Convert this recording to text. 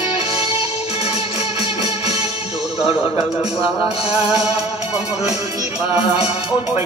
ចូលដល់រដូវវស្សាបងឃើញជីបាអូន។